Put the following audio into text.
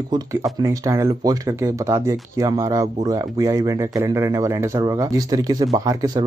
खुद अपने Insta handle पे पोस्ट करके बता दिया कि हमारा बुया इवेंट का कैलेंडर रहने वाला है सर्वर का। जिस तरीके से बाहर के सर्वर।